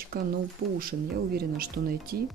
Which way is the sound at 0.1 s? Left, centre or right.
Right.